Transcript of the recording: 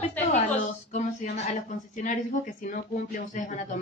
Respecto a los, ¿cómo se llama? A los concesionarios, dijo que si no cumplen ustedes van a tomar.